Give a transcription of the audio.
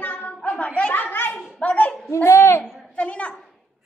Ah, bagay. Bagay. Bagay. Hindi. Kanina.